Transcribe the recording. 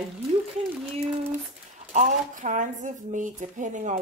You can use all kinds of meat depending on